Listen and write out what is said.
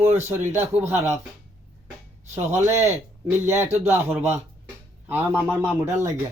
মোর শরীরটা খুব খারাপ, সকলে মিলিয়া একটু দোয়া করবা আমার মামার মামুটার লাগিয়া।